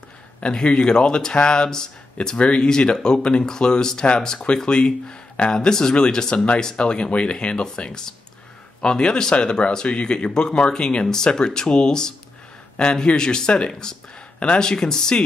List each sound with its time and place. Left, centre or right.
0.4 s speech: left